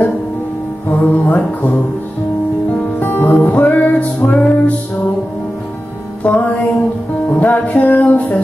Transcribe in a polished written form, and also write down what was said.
On my clothes. My words were so blind when I confessed.